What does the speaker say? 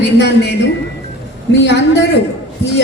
విన్నాను నేను. మీ అందరూ ఈ